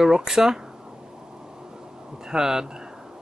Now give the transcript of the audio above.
Roxa. It had